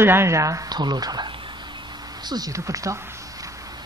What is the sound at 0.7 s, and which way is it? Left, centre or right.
Speech, right.